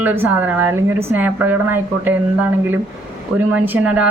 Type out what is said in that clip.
ഒരു സാധനമാണ്. അല്ലെങ്കിൽ ഒരു സ്നേഹപ്രകടനം ആയിക്കോട്ടെ, എന്താണെങ്കിലും ഒരു മനുഷ്യൻ ഒരാൾ.